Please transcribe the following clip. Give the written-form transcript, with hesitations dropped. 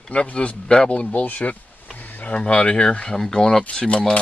Enough of this babbling bullshit. I'm out of here. I'm going up to see my mom.